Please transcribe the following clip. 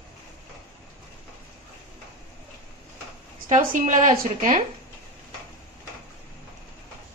Stove சிம்மில் தான் வச்சுருக்கேன்.